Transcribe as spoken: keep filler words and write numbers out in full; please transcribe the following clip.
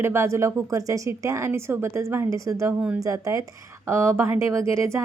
बाजूला कुकरच्या शिट्ट्या आणि सोबतच भांडेसुद्धा होऊन जात आहेत. भांडे वगैरे.